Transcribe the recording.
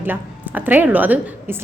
അത്രയേ ഉള്ളൂ. അത്.